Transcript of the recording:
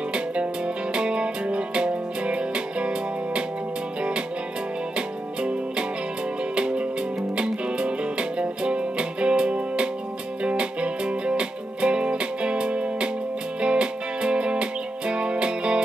(no speech)